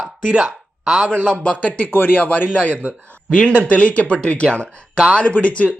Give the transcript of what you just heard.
തിര ആ വെള്ളം ബക്കറ്റിൽ കോരിയ വരില്ല എന്ന് വീണ്ടും തെളിയിക്കപ്പെട്ടിരിക്കുകയാണ്. കാല് പിടിച്ച്.